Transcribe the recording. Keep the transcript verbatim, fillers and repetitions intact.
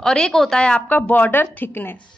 और एक होता है आपका बॉर्डर थिकनेस।